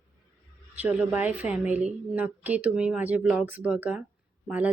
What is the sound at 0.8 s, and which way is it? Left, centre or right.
A woman's voice, centre.